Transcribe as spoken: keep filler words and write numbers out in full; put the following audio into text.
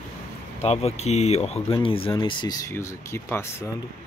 Tava aqui organizando esses fios aqui, passando.